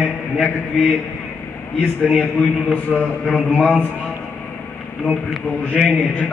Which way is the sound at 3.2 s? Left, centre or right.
Centre.